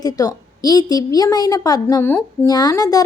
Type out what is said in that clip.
ఈ దివ్యమైన పద్మము జ్ఞానధర్మ.